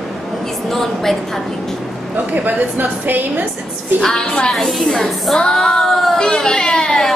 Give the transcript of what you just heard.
Is known by the public. Okay, but it's not famous, it's famous. Famous. Oh, female.